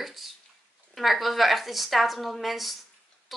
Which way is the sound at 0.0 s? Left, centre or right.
Centre.